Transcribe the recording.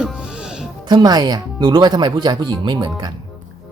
ทำไมอ่ะหนูรู้ไหมทำไมผู้ชายผู้หญิงไม่เหมือนกัน